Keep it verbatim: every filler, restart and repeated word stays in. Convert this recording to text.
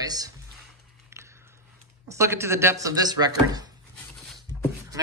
Let's look into the depths of this record.